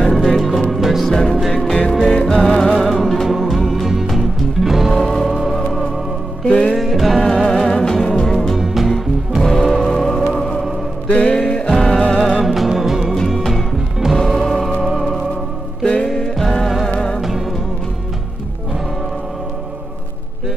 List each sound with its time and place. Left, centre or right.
0.1 s music: centre
1.1 s music: centre
4.9 s music: centre
6.4 s music: centre
7.2 s music: centre
8.5 s music: centre
9.4 s music: centre
12.2 s music: centre
12.4 s music: centre
13.4 s music: centre
15.8 s music: centre
17.2 s music: centre